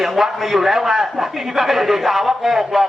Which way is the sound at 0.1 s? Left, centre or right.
Centre.